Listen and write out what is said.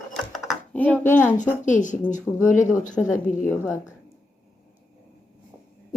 Evet Beren, çok değişikmiş bu. Böyle de oturabiliyor bak.